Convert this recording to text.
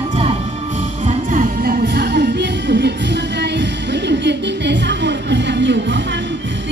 Sán Chải là một xã vùng biên của huyện Simacai với điều kiện kinh tế xã hội còn gặp nhiều khó khăn.